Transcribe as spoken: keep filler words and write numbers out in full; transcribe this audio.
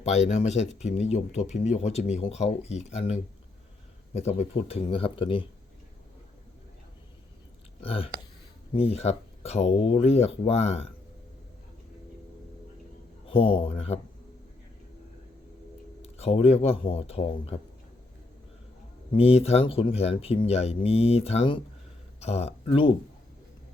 ไปนะไม่ใช่พิมพ์นิยมตัวพิมพ์นิยมเขาจะมีของเขาอีกอันนึง ไม่ต้องไปพูดถึงนะครับตัวนี้ อ่ะ นี่ครับเขาเรียกว่า ห่อนะครับ เขาเรียกว่าห่อทองครับ มีทั้งขุนแผนพิมพ์ใหญ่มีทั้ง รูป